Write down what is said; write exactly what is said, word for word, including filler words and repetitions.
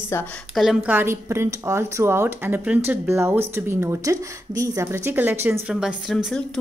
Uh, Kalamkari print all throughout and a printed blouse to be noted. These are pretty collections from Vastram Silk.